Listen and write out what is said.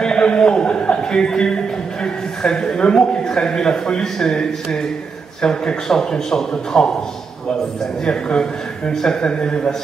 Le mot qui traduit la folie, c'est en quelque sorte une sorte de transe. C'est-à-dire qu'une certaine élévation.